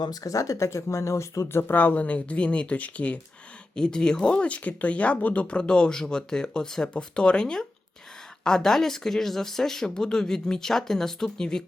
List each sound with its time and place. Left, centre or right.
0.0 s speech: left
1.6 s speech: left; by 11.6 s centre